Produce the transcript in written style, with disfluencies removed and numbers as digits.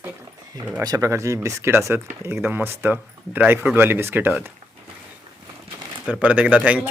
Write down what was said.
हे बघा, अशा प्रकारची बिस्किट असत, एकदम मस्त ड्रायफ्रूटवाली बिस्किट आहेत. तर परत एकदा thank you.